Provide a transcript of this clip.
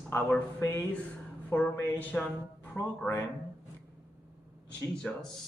Our faith formation program, Jesus.